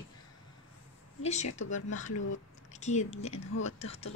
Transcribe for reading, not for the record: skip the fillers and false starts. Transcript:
ليش يعتبر مخلوط؟ أكيد لأن هو تختلط.